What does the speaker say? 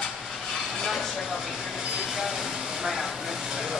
I'm not sure he'll be here next week though. Might not.